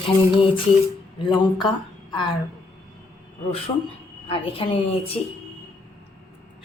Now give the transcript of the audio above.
এখানে নিয়েছি লঙ্কা আর রসুন, আর এখানে নিয়েছি।